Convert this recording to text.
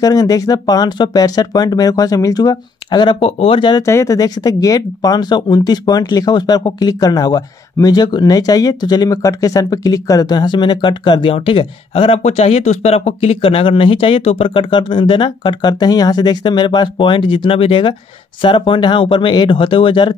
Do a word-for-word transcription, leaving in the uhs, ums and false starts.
करेंगे देख सकते हैं पाँच सौ पैंसठ पॉइंट मेरे को से मिल चुका। अगर आपको और ज़्यादा चाहिए तो देख सकते हैं गेट पाँच सौ उनतीस पॉइंट लिखा उस पर आपको क्लिक करना होगा। मुझे नहीं चाहिए तो चलिए मैं कट के साइन पर क्लिक कर देता हूँ। यहाँ से मैंने कट कर दिया हूँ, ठीक है। अगर आपको चाहिए तो उस पर आपको क्लिक करना, अगर नहीं चाहिए तो ऊपर कट कर देना। कट करते हैं यहाँ से देख सकते हैं मेरे पास पॉइंट जितना भी रहेगा सारा पॉइंट यहाँ ऊपर में ऐड होते हुए जा रहा है।